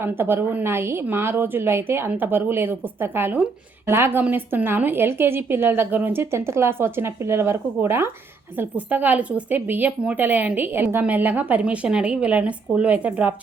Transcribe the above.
అంత బరువు ఉన్నాయి. మా రోజుల్లో అయితే అంత బరువు లేదు పుస్తకాలు. అలా గమనిస్తున్నాను, ఎల్కేజీ పిల్లల దగ్గర నుంచి 10th class వచ్చిన పిల్లల వరకు కూడా అసలు పుస్తకాలు చూస్తే బియ్యపు మూటలే అండి. ఇంకా మెల్లగా పర్మిషన్ అడిగి వీళ్ళని స్కూల్లో అయితే డ్రాప్.